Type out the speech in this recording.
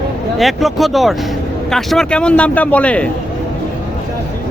1,10,000। Customer কেমন দাম টাম বলে?